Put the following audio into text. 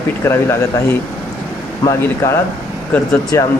पीठ करावी लागत आहे. मागील काळात कर्जतचे आमदार.